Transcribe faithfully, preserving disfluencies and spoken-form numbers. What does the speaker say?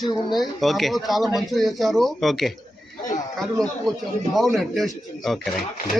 ఉన్నాయి. ఓకే. చాలా మంచిగా చేశారు. ఓకే. కర్రీలు ఒప్పుకోవచ్చు, బాగున్నాయి taste. Okay, right.